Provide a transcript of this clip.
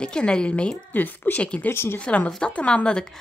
Kenar ilmeğim düz. Bu şekilde 3. sıramızda tamamladık.